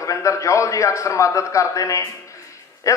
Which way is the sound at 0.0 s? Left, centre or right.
Left.